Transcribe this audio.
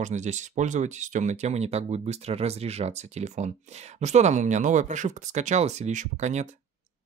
Можно здесь использовать. С темной темой не так будет быстро разряжаться телефон. Ну что там у меня, новая прошивка-то скачалась или еще пока нет?